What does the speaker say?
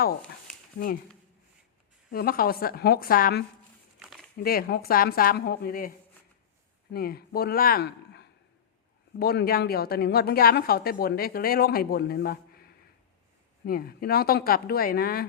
นี่ เออมาเข้า63นี่เด้6336นี่เด้ นี่บนล่าง บนอย่างเดียวตอนนี้งวดบางยามันเข้าแต่บนเด้ก็เลยลงให้บนเห็นปะ เนี่ย พี่น้องต้องกลับด้วยนะ